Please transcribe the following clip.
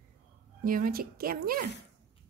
Nhiều nó chị kem nhá.